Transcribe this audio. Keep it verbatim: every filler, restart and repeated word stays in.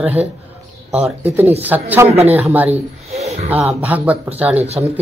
रहे और इतनी सक्षम बने हमारी भागवत प्रचारणी समिति।